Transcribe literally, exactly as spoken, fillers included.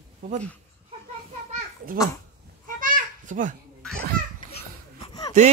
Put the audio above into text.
Papan. Coba. Coba.